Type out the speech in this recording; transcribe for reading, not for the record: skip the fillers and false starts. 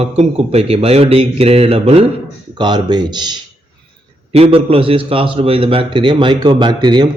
மக்கும் குப்பைக்கு, biodegradable garbage. Tuberculosis caused by the bacteria Mycobacterium.